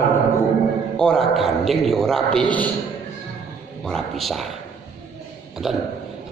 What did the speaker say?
Niku ora gandeng ya ora pisah. Ngoten.